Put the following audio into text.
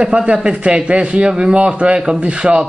Fate a pezzetti, adesso io vi mostro, ecco, di sotto.